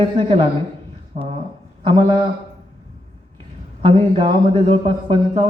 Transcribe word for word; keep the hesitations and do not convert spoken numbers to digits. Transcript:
प्रयत्न केला आम्ही. आम्हाला आम्ही गावामध्ये जवळपास पंचावन्न.